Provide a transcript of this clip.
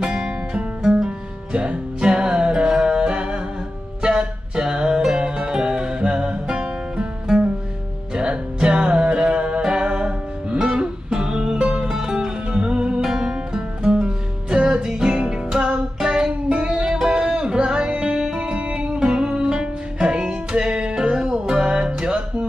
จ้าจ้าดาดา จ้าจ้าดาดาดา จ้าจ้าดาดา เธอที่ยิ่งได้ฟังเพลงนี้เมื่อไร ให้เธอรู้ว่าจดห